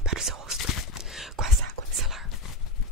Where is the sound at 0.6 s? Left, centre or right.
Left.